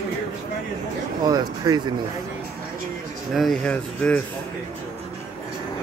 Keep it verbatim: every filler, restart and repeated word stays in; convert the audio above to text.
All that craziness. Now he has this.